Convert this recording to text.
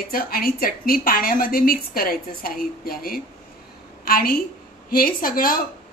आणि चटणी पाण्यामध्ये मिक्स करायचं साहित्य आहे. आणि हे सगळं.